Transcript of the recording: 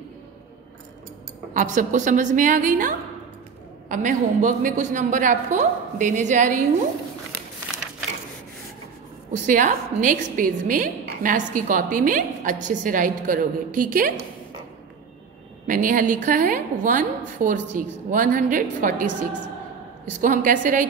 आप सबको समझ में आ गई ना? अब मैं होमवर्क में कुछ नंबर आपको देने जा रही हूँ, उसे आप नेक्स्ट पेज में मैथ्स की कॉपी में अच्छे से राइट करोगे, ठीक है। मैंने यहाँ लिखा है 146, 146। इसको हम कैसे राइट